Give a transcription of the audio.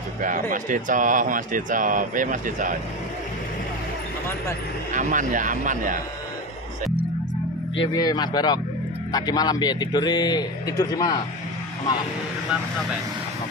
Juga Mas Deco, Mas Deco, piye Mas Deco? Aman, Pak. Aman ya, aman ya. Piye piye Mas Barok? Tadi malam piye tidur di mana? Semalam. Di rumah Mas Nopek. Mas.